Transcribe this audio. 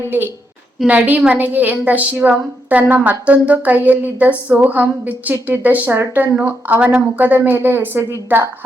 ಇಲ್ಲಿ. ನಡಿ ಮನೆಗೆ ಎಂದ ಶಿವಂ ತನ್ನ ಮತ್ತೊಂದು ಕೈಯಲ್ಲಿದ್ದ ಸೋಹಮ್ ಬಿಚ್ಚಿಟ್ಟಿದ್ದ ಶರ್ಟನ್ನು ಅವನ ಮುಖದ ಮೇಲೆ ಎಸೆದಿದ್ದ.